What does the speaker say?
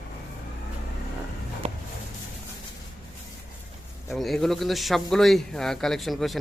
এবং এগুলো কিন্তু সবগুলোই কালেকশন করেছেন।